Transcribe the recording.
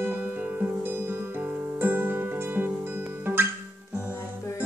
Blackbird.